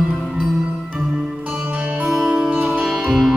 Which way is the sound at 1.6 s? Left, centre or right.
Right.